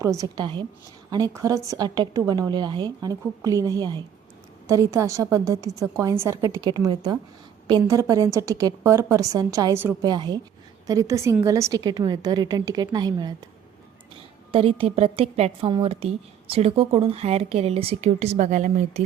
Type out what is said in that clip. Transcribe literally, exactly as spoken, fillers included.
Project आहे आणि खरंच अट्रॅक्टिव्ह बनवलेलं आहे आणि खूप क्लीनही आहे. तर इथं अशा पद्धतीचं कॉईनसारखं तिकीट मिळतं. पेंधरपर्यंतचं तिकीट पर पर्सन चाळीस रुपये आहे. तर इथं सिंगलच तिकीट मिळतं, रिटर्न तिकीट नाही मिळत. तर इथे प्रत्येक प्लॅटफॉर्मवरती सिडकोकडून हायर केलेले सिक्युरिटीज बघायला मिळतील.